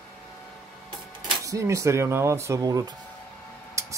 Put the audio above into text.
С ними соревноваться будут.